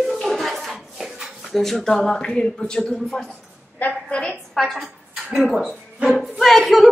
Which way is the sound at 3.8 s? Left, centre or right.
Left.